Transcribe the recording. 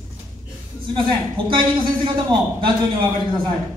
すみません、国会議員の先生方も壇上にお上がりください。